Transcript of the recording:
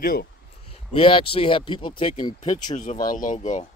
Do. We actually have people taking pictures of our logo.